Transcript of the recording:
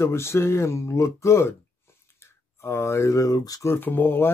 That we're seeing look good. It looks good from all